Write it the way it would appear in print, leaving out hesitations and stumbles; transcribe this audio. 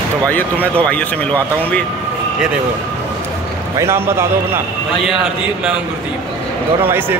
तो भाई तुम्हें दो भाइयों से मिलवाता हूँ भी। ये देखो भाई, नाम बता दो अपना। भाई हरदीप, मैं हूँ गुरदीप। दोनों भाई सेम।